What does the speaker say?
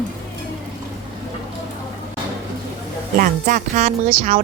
หลังจากทานมื้อเช้า